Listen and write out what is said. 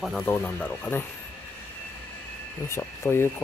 かな、どうなんだろうかね。よいしょ。というこ